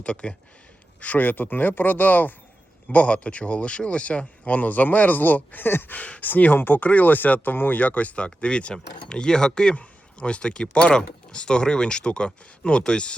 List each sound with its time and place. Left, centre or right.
0.0 s speech: left
1.0 s speech: left
6.0 s speech: left